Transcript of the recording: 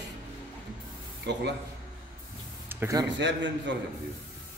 Okula. Bekar mı? Bilgisayar mühendisi olacağım diyor.